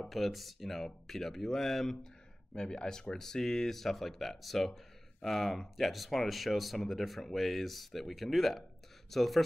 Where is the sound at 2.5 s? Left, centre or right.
Centre.